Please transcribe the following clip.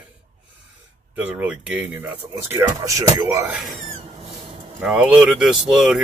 Doesn't really gain you nothing. Let's get out and I'll show you why. Now I loaded this load